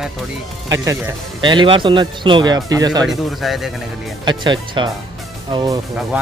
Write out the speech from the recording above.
थोड़ी। अच्छा, पहली बार सुनोगे आप पीजा बड़ी दूर से आए देखने के लिए। अच्छा। ओहो। भगवान।